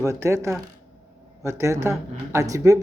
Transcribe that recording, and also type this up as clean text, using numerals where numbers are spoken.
Вот это, вот это, а тебе.